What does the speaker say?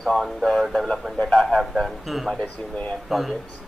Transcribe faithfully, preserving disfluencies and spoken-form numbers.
On the development that I have done through my resume and projects.